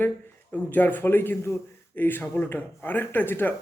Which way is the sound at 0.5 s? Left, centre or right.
Left.